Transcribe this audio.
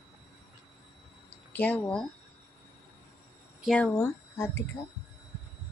क्या हुआ? क्या हुआ? हाथ दिखा।